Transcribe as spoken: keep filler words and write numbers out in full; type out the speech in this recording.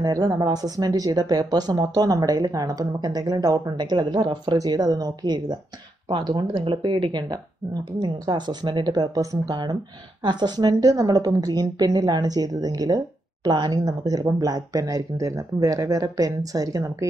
നേരത്ത് നമ്മൾ അസസ്മെൻറ്റ് ചെയ്ത പേപ്പേഴ്സ് മൊത്തം നമ്മുടെ കയ്യിൽ കാണും. അപ്പോൾ നമുക്ക് എന്തെങ്കിലും ഡൗട്ട് ഉണ്ടെങ്കിൽ അതിൽ റെഫർ ചെയ്ത് അത് നോക്കി എഴുതാം. അപ്പോൾ അതുകൊണ്ട് നിങ്ങൾ പേടിക്കേണ്ട. അപ്പം നിങ്ങൾക്ക് അസസ്മെൻറ്റിന്റെ പേപ്പേഴ്സും കാണും. അസസ്മെൻറ്റ് നമ്മളിപ്പം ഗ്രീൻ പെന്നിലാണ് ചെയ്തതെങ്കിൽ പ്ലാനിങ് നമുക്ക് ചിലപ്പം ബ്ലാക്ക് പെന്നായിരിക്കും തരുന്നത്. അപ്പം വേറെ വേറെ പെൻസ് ആയിരിക്കും നമുക്ക്.